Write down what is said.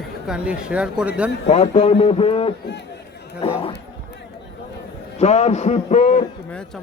Kindly share করে দেন। খেলা চর Shibpur match.